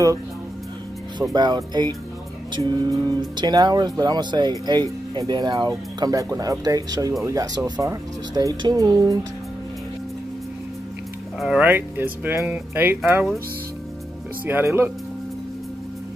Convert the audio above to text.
Cook for about 8 to 10 hours, but I'm gonna say 8, and then I'll come back with an update, show you what we got so far. So stay tuned. All right, it's been 8 hours. Let's see how they look.